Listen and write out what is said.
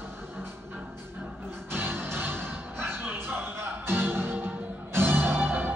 That's what I'm talking about.